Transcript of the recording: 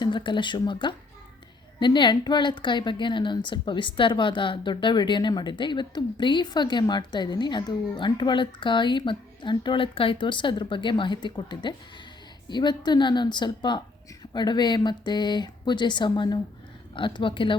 ಚಂದ್ರಕಲಾ ಶಿವಮೊಗ್ಗ. ನಿನ್ನೆ ಅಂಟ್ವಾಳದ ಕಾಯಿ ಬಗ್ಗೆ ನಾನು ಒಂದು ಸ್ವಲ್ಪ ವಿಸ್ತಾರವಾದ ದೊಡ್ಡ ವಿಡಿಯೋನೇ ಮಾಡಿದ್ದೆ. ಇವತ್ತು ಬ್ರೀಫಾಗೆ ಮಾಡ್ತಾಯಿದ್ದೀನಿ. ಅದು ಅಂಟ್ವಾಳದ ಕಾಯಿ ಮತ್ತು ಅಂಟ್ವಾಳದ ಕಾಯಿ ತೋರಿಸಿ ಅದ್ರ ಬಗ್ಗೆ ಮಾಹಿತಿ ಕೊಟ್ಟಿದ್ದೆ. ಇವತ್ತು ನಾನೊಂದು ಸ್ವಲ್ಪ ಒಡವೆ ಮತ್ತು ಪೂಜೆ ಸಾಮಾನು ಅಥವಾ ಕೆಲವು.